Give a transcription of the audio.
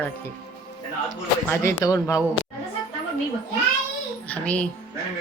माझे दोन भाऊ, आम्ही.